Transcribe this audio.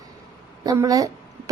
നമ്മൾ.